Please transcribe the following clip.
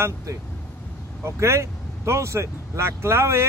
¿Ok? Entonces, la clave